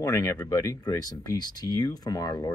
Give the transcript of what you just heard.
Morning, everybody. Grace and peace to you from our Lord.